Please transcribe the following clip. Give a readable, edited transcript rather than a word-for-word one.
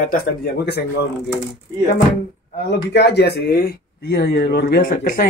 Atas tadi ya, gue kesenggol mungkin. Iya. Kita main logika aja sih. Iya, luar biasa. Kita.